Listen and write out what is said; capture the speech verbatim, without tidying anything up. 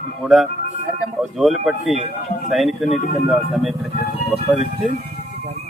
కూడా జోలు పట్టి సైనిక నిధి కింద సమీకరించిన గొప్ప వ్యక్తి.